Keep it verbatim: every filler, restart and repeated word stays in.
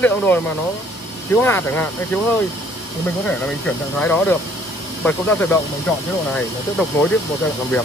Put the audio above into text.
Liệu rồi mà nó thiếu hạt chẳng hạn hay thiếu hơi thì mình có thể là mình chuyển trạng thái đó được. Bật công tắc tự động, mình chọn chế độ này là tiếp tục nối tiếp một giai đoạn làm việc.